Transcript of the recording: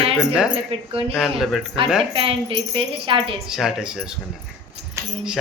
పెట్టుకున్నా. జేబులో పెట్టుకొని ప్యాంట్లో పెట్టుకున్నా. అట్టే ప్యాంట్ ఇప్పేసి షార్ట్ వేసి షార్ట్ వేసేసుకున్నా.